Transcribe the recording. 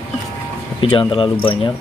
Tapi jangan terlalu banyak.